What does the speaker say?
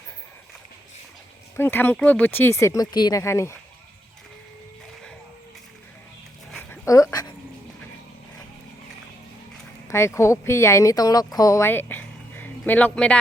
เพิ่งทำกล้วยบวชชีเสร็จเมื่อกี้นะคะนี่ เออ ไพโคกพี่ใหญ่นี่ต้องล็อกคอไว้ ไม่ล็อกไม่ได้